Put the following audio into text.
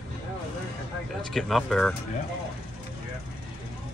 It's getting up there. Yeah.